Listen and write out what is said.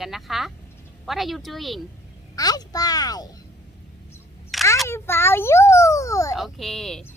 กันนะคะ What are you doing? I spy. I found you. โอเค